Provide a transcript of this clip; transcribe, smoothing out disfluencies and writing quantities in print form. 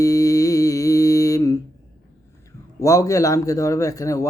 ওয়াওকে লামকে ধরবে, এখানে।